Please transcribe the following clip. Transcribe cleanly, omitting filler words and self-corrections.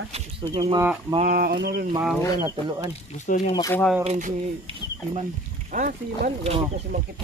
Gusto niyang ano rin, Natuluan. Gusto niyang makuha rin si Iman. Ah, si Iman. Gamit na si Mangkit.